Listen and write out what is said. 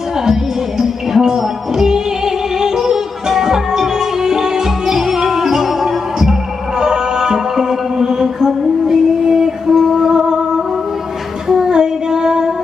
ทอดทิ้ง คนดี จะเป็นคนดีของเธอได้